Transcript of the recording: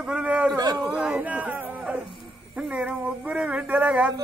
లేరు. నేను ముగ్గురు బిడ్డల.